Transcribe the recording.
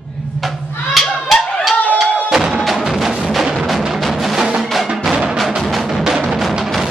(no speech)